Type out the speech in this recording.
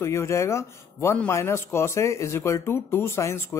तो ये हो जाएगा 1 minus cos A is equal to 2 sine square।